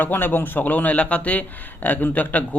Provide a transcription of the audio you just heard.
ঝাড়খণ্ড এবং সংলগ্ন এলাকাতে কিন্তু একটা।